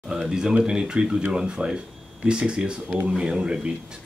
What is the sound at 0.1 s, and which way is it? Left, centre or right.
Speech, centre.